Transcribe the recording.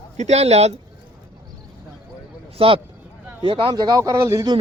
किती आणले आज? सात. एक आमच्या गावकऱ्याला दिली तुम्ही.